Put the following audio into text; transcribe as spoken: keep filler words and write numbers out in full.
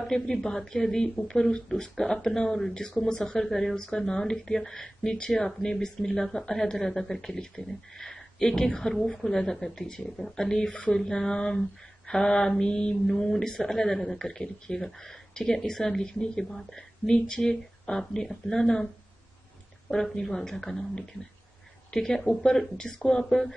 आपने अपनी बात कह दी, ऊपर उस, उसका अपना और जिसको मुसख़्ख़र करें उसका नाम लिख दिया, नीचे आपने बिस्मिल्लाह का अलहदा अलहदा करके लिख देना है। एक एक हरूफ को अलहदा कर दीजिएगा, अलिफ लाम हा मीम नून, इस तरह अलहदा अलहदा करके लिखिएगा, ठीक है। इस तरह लिखने के बाद नीचे आपने अपना नाम और अपनी वालदा का नाम लिखना है, ठीक है। ऊपर जिसको आप।